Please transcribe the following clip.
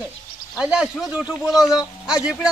અલ્યા શું જૂઠું બોલો છો? આ જીપડા.